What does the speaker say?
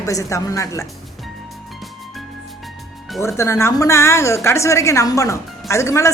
போச்சு தமிழ்நாட்டில். ஒருத்தனை நம்புனா கடைசி வரைக்கும் நம்பணும், அதுக்கு மேலே.